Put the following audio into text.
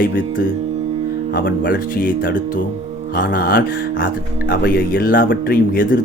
விளைவித்து அவன் வளர்ச்சியை தடுத்தோம். ஆனால் அவையை எல்லாவற்றையும் எதிர்த்து.